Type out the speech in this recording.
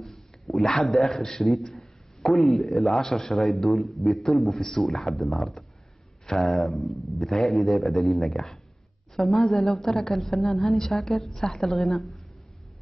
ولحد آخر شريط كل ال10 شرايط دول بيطلبوا في السوق لحد النهارده. فبتهيألي ده يبقى دليل نجاح. فماذا لو ترك الفنان هاني شاكر ساحة الغناء؟